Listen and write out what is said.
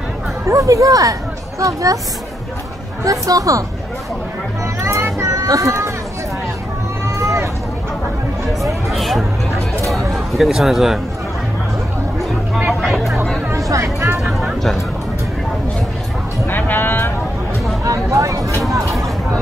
This one bigger what? So obvious. This small. Sure. You get this one as well. This one.